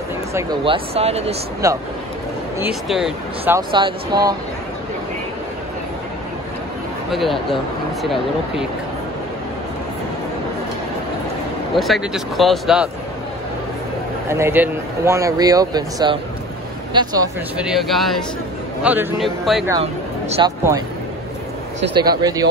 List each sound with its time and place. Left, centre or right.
0.3 s speech: centre
2.6 s speech: centre
7.1 s speech: centre
11.7 s speech: centre
14.3 s speech: centre
17.6 s speech: centre
19.7 s speech: right
22.2 s speech: centre